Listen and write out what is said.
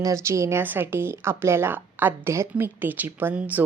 Energy येण्यासाठी आपल्याला आध्यात्मिकतेची पण.